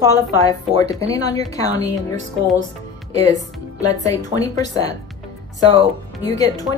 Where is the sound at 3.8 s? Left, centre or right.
Centre.